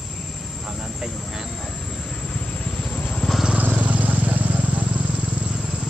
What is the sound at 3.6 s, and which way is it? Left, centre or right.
Vehicle, right.